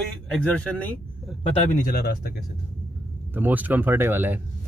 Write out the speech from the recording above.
Exertion नहीं, पता भी नहीं चला रास्ता कैसे था। तो मोस्ट कंफर्टेबल है।